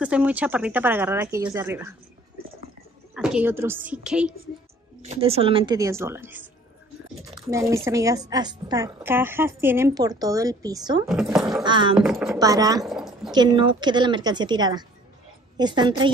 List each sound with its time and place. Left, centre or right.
0.0 s speech: centre
3.2 s a woman's voice: centre
5.0 s speech: right
7.4 s speech: centre
11.1 s a woman's voice: centre
11.6 s speech: centre
12.0 s speech: centre
12.4 s speech: centre
12.8 s a sound: centre
13.3 s speech: centre